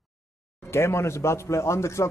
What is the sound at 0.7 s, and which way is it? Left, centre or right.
Speech, left.